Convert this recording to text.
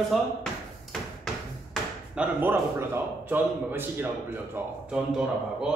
그래서 나를 뭐라고 불러다오? 존 뭐시기라고 불려줘. 존 Doe라고 하고.